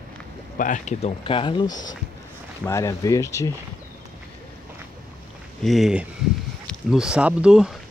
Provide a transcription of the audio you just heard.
Parque Dom Carlos, uma área verde. E no sábado.